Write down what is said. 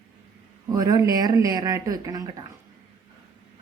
ഓരോ ലെയർ ലെയറായിട്ട് വെക്കണം കേട്ടോ.